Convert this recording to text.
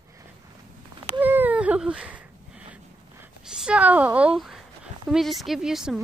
Woo. So, let me just give you some